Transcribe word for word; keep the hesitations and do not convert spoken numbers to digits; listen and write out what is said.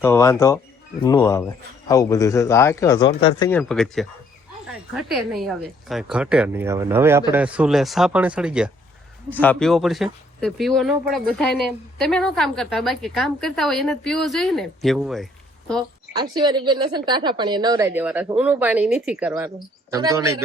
તો વાંધો ન આવે. આવું બધું છે. આ કેવા જોરદાર થઈ ગયા ને પગથિયા. કાંઈ ઘટે નહીં હવે. કાંઈ ઘટે નહીં આવે ને. હવે આપણે શું લે, સા પાણી સડી ગયા, સા પીવો પડશે. તો પીવો ન પડે બધાને. તમે નો કામ કરતા હોય, બાકી કામ કરતા હોય એને જ પીવો જોઈએ ને. એવું હોય. તો આ શિવાની બેન છે ને ટાઢા પાણી નવરાઈ દેવાના છે, ઊનું પાણી નથી કરવાનું. એમ તો નહીં.